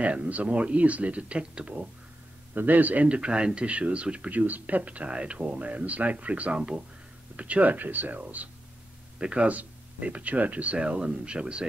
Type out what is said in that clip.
Glands are more easily detectable than those endocrine tissues which produce peptide hormones, like, for example, the pituitary cells, because a pituitary cell and, shall we say,